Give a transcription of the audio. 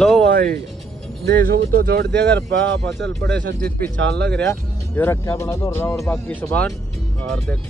लो भाई नहीं तो छोड़ दिया घर पर, आप चल पड़े। संजीत पीछा लग रहा, ये रखा बड़ा तो रहा और बाकी सामान। और देख।